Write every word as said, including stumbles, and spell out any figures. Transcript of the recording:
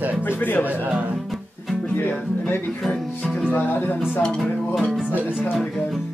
Which video was it? Uh, Yeah, it made me cringe because like, I didn't understand what it was. I just heard it go.